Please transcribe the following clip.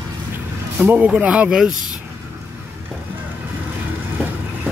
And what we're going to have is